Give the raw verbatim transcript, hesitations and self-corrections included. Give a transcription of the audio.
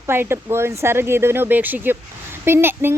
ഉറപ്പായിട്ടും ഗോവിന്ദ് സാറ് ഗീതുവിനെ ഉപേക്ഷിക്കും. പിന്നെ നിങ്ങൾ.